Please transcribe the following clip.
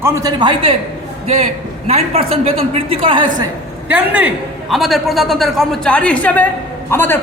কর্মচারী ভাইদের যে 9% বেতন বৃদ্ধি করা হয়েছে, তেমনি আমাদের প্রজাতন্ত্রের কর্মচারী হিসেবে আমাদের।